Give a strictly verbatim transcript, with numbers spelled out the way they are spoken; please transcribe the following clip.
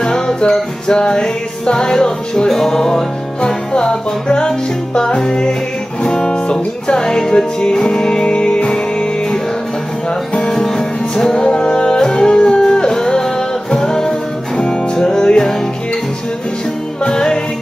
าวจับใจสายลมช่วยอ่อนพัดพาความรักฉันไป ส่งถึงใจเธอที ครับ เธอ เธอยังคิดถึงฉันไหม